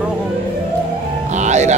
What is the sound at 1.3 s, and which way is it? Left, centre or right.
Music, right.